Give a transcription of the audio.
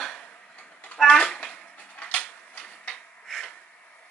8。